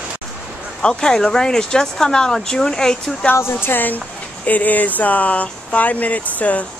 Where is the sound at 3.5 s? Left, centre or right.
Left.